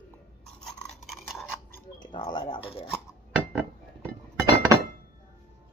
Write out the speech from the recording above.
Get all that out of there.